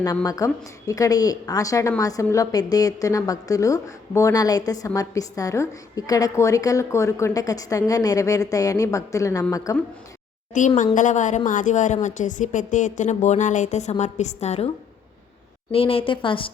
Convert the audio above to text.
నమ్మకం. ఇక్కడ ఈ ఆషాఢ మాసంలో పెద్ద ఎత్తున భక్తులు బోనాలు అయితే సమర్పిస్తారు. ఇక్కడ కోరికలు కోరుకుంటే ఖచ్చితంగా నెరవేరుతాయని భక్తుల నమ్మకం. ప్రతి మంగళవారం, ఆదివారం వచ్చేసి పెద్ద ఎత్తున బోనాలు అయితే సమర్పిస్తారు. నేనైతే ఫస్ట్.